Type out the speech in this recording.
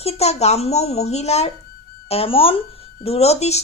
গ্রাম্য মহিলার এমন দূরদৃষ্টি।